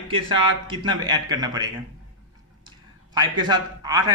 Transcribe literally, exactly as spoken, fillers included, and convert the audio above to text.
के साथ कितना ऐड करना पड़ेगा, फाइव के साथ आठ।